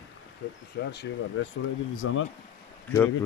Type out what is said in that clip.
Köprüsü her şeyi var. Restore edildiği zaman Köprü.